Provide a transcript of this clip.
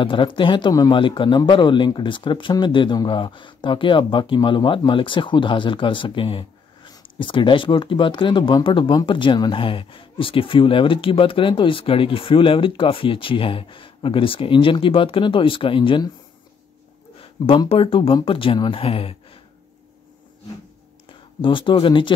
रखते हैं तो मैं मालिक का नंबर और लिंक डिस्क्रिप्शन में दे दूंगा ताकि आप बाकी मालूमात मालिक से खुद हासिल कर सकें। इसके डैशबोर्ड की बात करें तो bumper to bumper genuine है। इसके फ्यूल एवरेज की बात करें तो इस गाड़ी की फ्यूल एवरेज काफ़ी अच्छी है। अगर इसके इंजन की बात करें तो इसका engine bumper to bumper genuine है। दोस्तों, अगर नीचे।